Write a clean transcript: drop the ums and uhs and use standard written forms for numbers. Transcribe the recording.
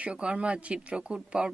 Vishwakarma Chitrakoot.